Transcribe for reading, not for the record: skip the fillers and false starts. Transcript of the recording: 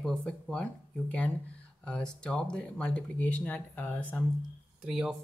Perfect one, you can stop the multiplication at some 3 or